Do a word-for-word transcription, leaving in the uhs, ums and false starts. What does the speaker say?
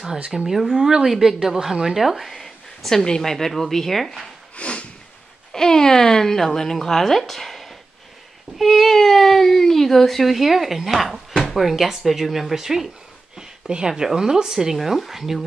Oh, there's gonna be a really big double hung window. Someday my bed will be here. And a linen closet. And you go through here, and now we're in guest bedroom number three. They have their own little sitting room, new.